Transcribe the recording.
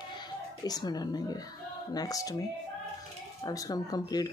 इसमें डालेंगे नेक्स्ट में। अब इसको हम कंप्लीट।